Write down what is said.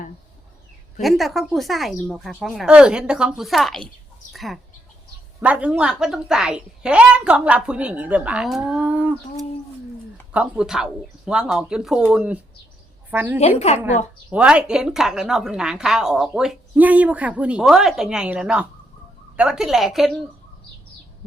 เห็นแต่ของผู้ชายนั่นบ่ค่ะ ของลับ เออ เห็นแต่ของผู้ชาย ค่ะ บาดก็งวกไปทางซ้าย เห็นของลับผู้หญิงอีกเด้อบาด อ๋อ ของผู้เฒ่า หัวหงอกจนพูน ฝัน เห็นคักบ่ โอ้ย เห็นคักแล้วเนาะ เพิ่นง้างขาออกเว้ย ใหญ่บ่ค่ะผู้นี้ โอ้ย แต่ใหญ่แล้วเนาะ แต่ว่าที่แรกเห็น